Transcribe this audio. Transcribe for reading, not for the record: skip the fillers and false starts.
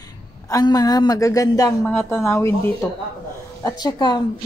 Ang mga magagandang mga tanawin dito. At saka